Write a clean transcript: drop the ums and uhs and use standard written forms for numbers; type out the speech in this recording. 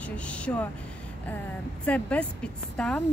Що це безпідставні.